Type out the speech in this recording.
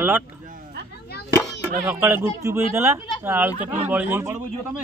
Lot ଏଟା ସକାଳେ ଗୁପଚୁପ ହେଇଥିଲା, ତା ଆଳୁ ଚଟଣି ବଳି ଯାଇଛି।